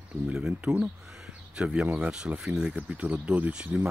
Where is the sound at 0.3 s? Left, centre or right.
Centre.